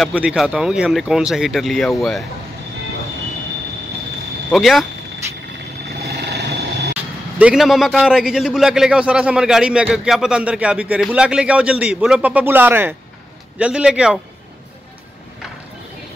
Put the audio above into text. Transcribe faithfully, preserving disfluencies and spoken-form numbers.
आपको दिखाता हूँ कि हमने कौन सा हीटर लिया हुआ है। हो गया? देखना मामा कहाँ रहेगी, जल्दी बुला के लेके आओ। सारा सामान गाड़ी में, क्या पता अंदर क्या भी करे। बुला के लेके आओ जल्दी, बोलो पापा बुला रहे हैं, जल्दी लेके आओ।